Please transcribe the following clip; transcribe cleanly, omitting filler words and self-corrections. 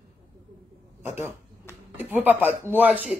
Attends. Il ne pouvait pas partir. Moi,